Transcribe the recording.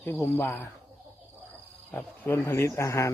ที่ผมว่า ครับส่วนผลิตอาหาร